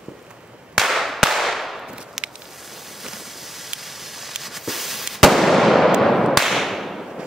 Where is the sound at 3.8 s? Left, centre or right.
Centre.